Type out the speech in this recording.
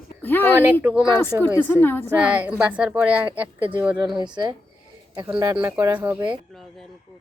অনেকটুকু মাংস হয়েছে, প্রায় বাছার পরে 1 কেজি ওজন হয়েছে। এখন রান্না করা হবে।